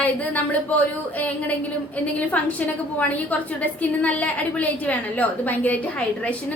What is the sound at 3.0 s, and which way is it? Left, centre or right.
A woman's voice, left.